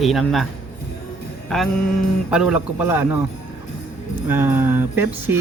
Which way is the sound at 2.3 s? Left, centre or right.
Centre.